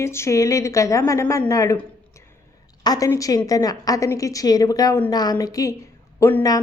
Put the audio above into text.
చేయలేదు కదా మనం అన్నాడు. అతని చింతన అతనికి చేరువగా ఉన్న ఆమెకి ఉన్న.